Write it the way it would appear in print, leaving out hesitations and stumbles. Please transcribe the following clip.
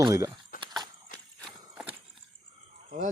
ഒന്നുമില്ല.